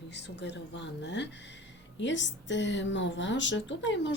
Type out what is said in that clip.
Sugerowane. Jest mowa, że tutaj